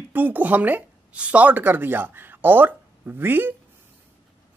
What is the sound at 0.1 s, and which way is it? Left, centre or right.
Speech, right.